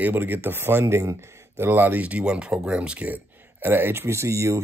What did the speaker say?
Able to get the funding that a lot of these D1 programs get. At a HBCU,